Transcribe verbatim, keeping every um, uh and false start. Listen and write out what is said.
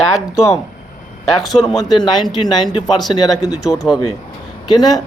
একদম একশোর মধ্যে ninety ninety percent এরা কিন্তু জোট হবে। কেন?